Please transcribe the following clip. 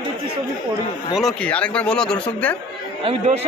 দিচ্ছি ছবি পড়ি। বলো কি, আরেকবার বলো দর্শকদের। আমি দর্শক।